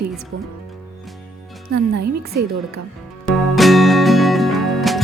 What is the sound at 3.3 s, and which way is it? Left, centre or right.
Music, centre.